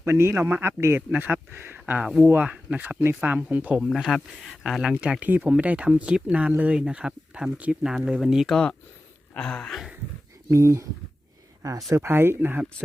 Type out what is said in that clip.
วันนี้เรามาอัปเดตนะครับ วัวนะครับในฟาร์มของผมนะครับหลังจากที่ผมไม่ได้ทำคลิปนานเลยนะครับทำคลิปนานเลยวันนี้ก็ มี เซอร์ไพรส์นะครับ